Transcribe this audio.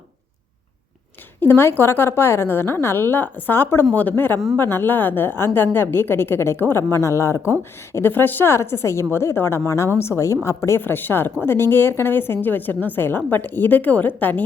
இந்த மாதிரி கொரகொரப்பாக இருந்ததுன்னா நல்லா சாப்பிடும் போதுமே ரொம்ப நல்லா அது அங்கங்கே அப்படியே கடிக்க கிடைக்கும், ரொம்ப நல்லாயிருக்கும். இது ஃப்ரெஷ்ஷாக அரைச்சி செய்யும்போது இதோட மணமும் சுவையும் அப்படியே ஃப்ரெஷ்ஷாக இருக்கும். அதை நீங்கள் ஏற்கனவே செஞ்சு வச்சுருந்தும் செய்யலாம். பட் இதுக்கு ஒரு தனி